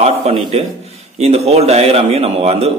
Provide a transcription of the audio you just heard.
start பண்ணிட்டு இந்த whole டயக்ராமையும் நம்ம வந்து